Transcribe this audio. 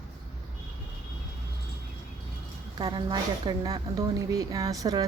कारण माझ्याकडनं दोन्ही बी सरळ.